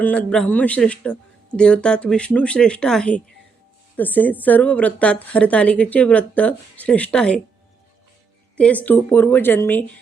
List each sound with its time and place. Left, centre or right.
0.0 s a woman's voice: centre
8.5 s a woman's voice: centre